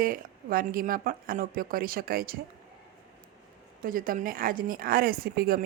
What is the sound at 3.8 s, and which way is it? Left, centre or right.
A woman's voice, right.